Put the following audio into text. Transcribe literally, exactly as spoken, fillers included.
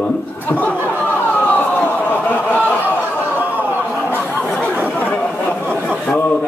Oh,